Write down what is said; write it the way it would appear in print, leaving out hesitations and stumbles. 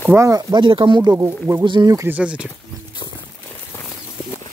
Kubanga bagireka muddo gwe guzimyukiriza zityo.